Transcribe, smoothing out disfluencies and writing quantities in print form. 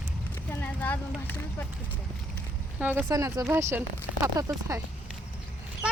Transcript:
त्यांना अजून भाषणच पाठ करते. हो का, सण्याचं भाषण हातातच आहे.